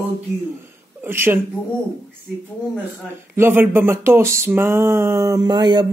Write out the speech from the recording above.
הודיעו, דיברו, סיפרו מרחק. לא, אבל במטוס, מה היה?